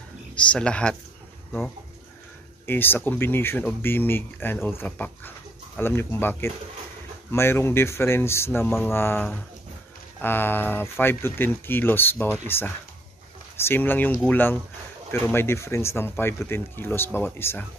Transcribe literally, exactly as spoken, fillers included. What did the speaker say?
Sa lahat, no, is a combination of B M I G and Ultrapac. Alam niyo kung bakit? Mayroong difference na mga uh, five to ten kilos bawat isa. Same lang yung gulang, pero may difference ng five to ten kilos bawat isa.